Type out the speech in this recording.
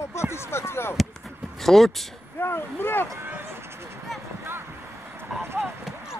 Wat is met jou? Goed. Ja, Murat.